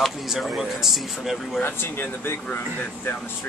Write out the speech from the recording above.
Balconies everyone can see from everywhere. I've seen you in the big room that's down the street.